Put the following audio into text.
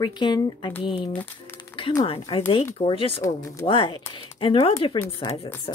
Freaking, I mean, come on. Are they gorgeous or what? And they're all different sizes. So